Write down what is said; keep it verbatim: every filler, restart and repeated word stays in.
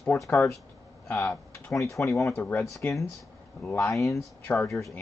Sports Cards uh, twenty twenty-one with the Redskins, Lions, Chargers,